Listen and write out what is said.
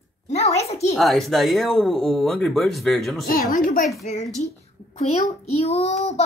Não, esse aqui. Ah, esse daí é o Angry Birds verde, eu não sei. É, o Angry Bird verde, o Quill e o